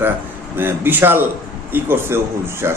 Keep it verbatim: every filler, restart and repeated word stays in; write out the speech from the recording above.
একটা বিশাল ই করছে অপু বিশ্বাস।